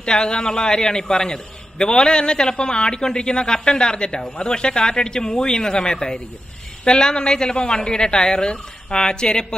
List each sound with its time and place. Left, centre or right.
0.0 s a man's voice: left